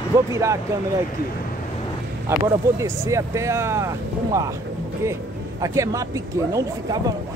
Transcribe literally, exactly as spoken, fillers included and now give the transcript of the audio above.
Vou virar a câmera aqui. Agora vou descer até a, o mar, ok? Aqui é mar pequeno, onde ficava.